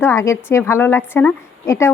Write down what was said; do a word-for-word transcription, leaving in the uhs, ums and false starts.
তো আগের চেয়ে ভালো লাগছে না? এটা।